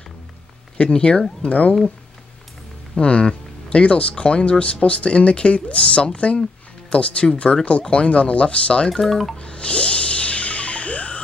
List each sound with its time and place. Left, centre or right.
0.7 s speech: left
1.4 s speech: left
3.0 s speech: left
8.8 s speech: centre
9.4 s music: left